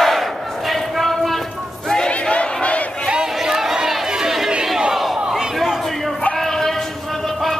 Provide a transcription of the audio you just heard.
State government! State government! State government! Due to your violations of the public.